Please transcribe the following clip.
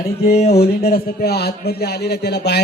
आणि जे होलिंडर असतात त्या आतमधले आलेले त्याला बाहेर.